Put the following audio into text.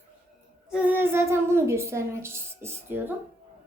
Size zaten bunu göstermek istiyordum.